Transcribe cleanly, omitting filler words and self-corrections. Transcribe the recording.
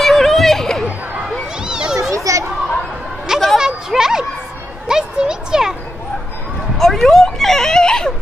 Are you doing? That's what she said. I got my drugs. Nice to meet you. Are you okay?